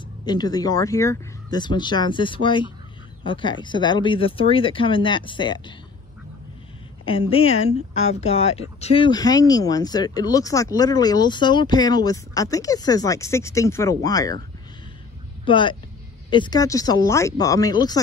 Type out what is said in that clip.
Into the yard here. This one shines this way. Okay, so that'll be the three that come in that set. And then I've got two hanging ones. So it looks like literally a little solar panel with, I think it says like 16 foot of wire. But it's got just a light bulb. I mean, it looks like